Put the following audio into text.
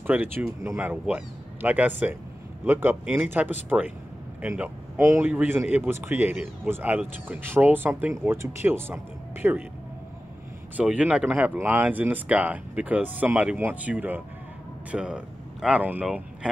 Discredit you no matter what. Like I said, look up any type of spray, and the only reason it was created was either to control something or to kill something, period. So you're not going to have lines in the sky because somebody wants you to I don't know,